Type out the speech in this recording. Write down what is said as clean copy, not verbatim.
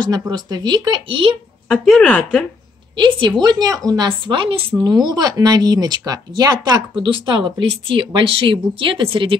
Можно просто Вика и оператор. И сегодня у нас с вами снова новиночка. Я так подустала плести большие букеты, среди